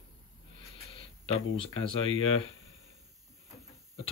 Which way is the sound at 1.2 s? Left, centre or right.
Centre.